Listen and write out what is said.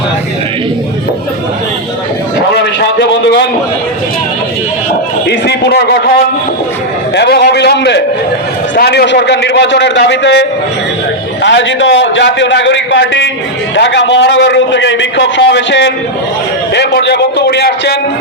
সংগ্রামী সাথী বন্ধুগণ, ইসি পুনর্গঠন এবং অবিলম্বে স্থানীয় সরকার নির্বাচনের দাবিতে আয়োজিত জাতীয় নাগরিক পার্টি ঢাকা মহানগরের উদ্যোগে এই বিক্ষোভ সমাবেশের এ পর্যায়ে বক্তব্য নিয়ে আসছেন।